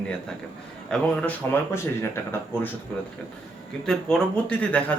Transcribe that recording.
নিয়ে থাকেন এবং একটা সময় পর সেই ঋণের টাকাটা পরিশোধ করে থাকেন। কিন্তু এর পরবর্তীতে দেখা